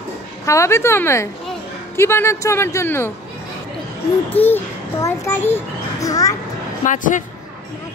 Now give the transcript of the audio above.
খাওয়াবে তো আমায়? কি বানাচ্ছ আমার জন্য? রুটি, তরকারি, ভাত, মাছের।